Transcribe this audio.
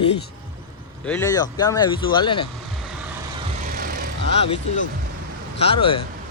જોઈ લેજો કેમ હે વિસુ હાલે ને? હા, વિસુ તો સારો હે.